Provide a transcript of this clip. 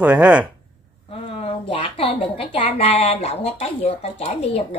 Rồi ha. Ừ, dạt thôi, đừng có cho động cái trái dừa tao chở đi.